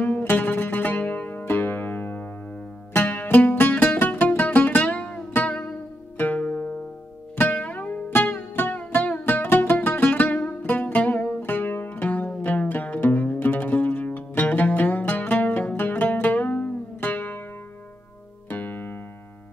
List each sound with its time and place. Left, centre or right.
0.0 s music: left
6.1 s music: left
18.5 s music: left